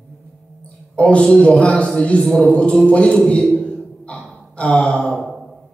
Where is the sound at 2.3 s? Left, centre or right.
Centre.